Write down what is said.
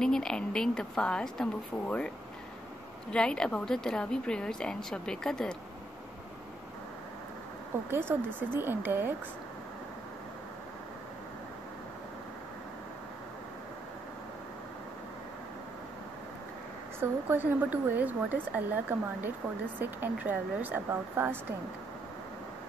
And ending the fast. Number 4, write about the Taraweeh prayers and Shab-e-Qadr. Okay, so this is the index. So question number 2 is, what is Allah commanded for the sick and travelers about fasting?